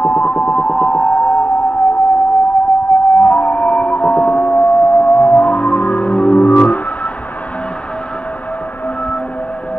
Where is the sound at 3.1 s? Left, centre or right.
Left.